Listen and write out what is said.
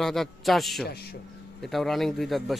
400। এটাও রানিং দুই দাঁত।